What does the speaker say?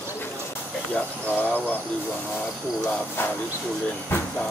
ยะถาวาริวหาปูราปาริปุเรนติสา